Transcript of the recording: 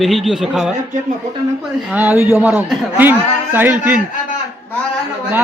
બેહી ગયો છે ખાવા. હા, આવી ગયો અમારો કિંગ, સાહિલ કિંગ.